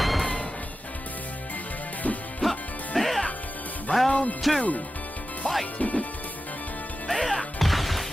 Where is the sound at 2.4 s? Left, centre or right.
Centre.